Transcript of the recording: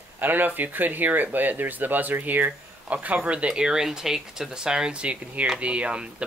I don't know if you could hear it, but there's the buzzer here. I'll cover the air intake to the siren so you can hear the